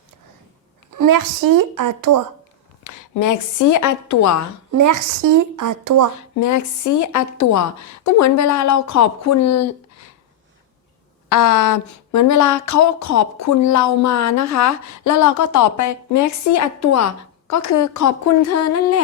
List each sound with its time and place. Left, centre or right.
0.9 s a woman's voice: right
2.8 s speech: left
4.7 s a woman's voice: right
6.1 s a woman's voice: left
11.3 s speech: left